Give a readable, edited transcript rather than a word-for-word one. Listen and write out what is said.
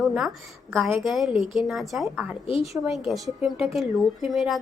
না গায়ে গায়ে লেগে না যায়। আর এই সময় গ্যাসের ফ্লেমটাকে লো ফ্লেমে রাখবেন।